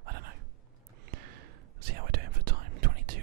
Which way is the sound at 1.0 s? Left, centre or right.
Right.